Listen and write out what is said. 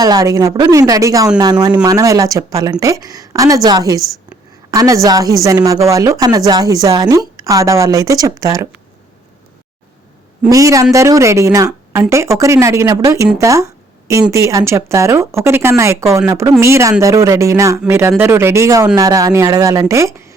అలా అడిగినప్పుడు నేను రెడీగా ఉన్నాను అని మనం ఎలా చెప్పాలంటే అన జాహిజ్, అన జాహిజ్ అని మగవాళ్ళు, అన జాహిజా అని ఆడవాళ్ళు అయితే చెప్తారు. మీరందరూ రెడీనా అంటే ఒకరిని అడిగినప్పుడు ఇంత, ఇంతి అని చెప్తారు. ఒకరికన్నా ఎక్కువ ఉన్నప్పుడు మీరందరూ రెడీనా, మీరందరూ రెడీగా ఉన్నారా అని అడగాలంటే.